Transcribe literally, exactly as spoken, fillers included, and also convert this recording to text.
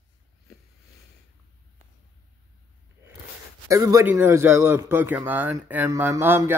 Everybody knows I love Pokemon, and my mom got